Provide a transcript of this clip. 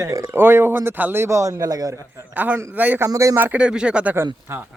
ওই ওখান থেকে থাললেই বা অন্য লাগে ওরে। এখন যাই হোক, আমাকে এই মার্কেটের বিষয়ে কথা কন। হ্যাঁ।